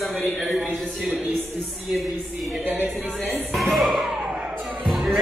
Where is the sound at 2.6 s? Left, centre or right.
Right.